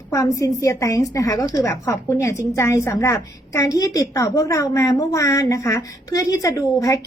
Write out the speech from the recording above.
ความ sincere thanks นะคะ ก็คือแบบขอบคุณอย่างจริงใจสำหรับการที่ติดต่อพวกเรามาเมื่อวานนะคะ เพื่อที่จะดูแพ็ก